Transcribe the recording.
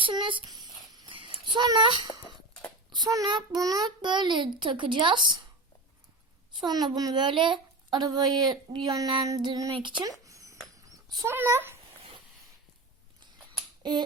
Sonra bunu böyle takacağız. Sonra bunu böyle arabayı yönlendirmek için. Sonra.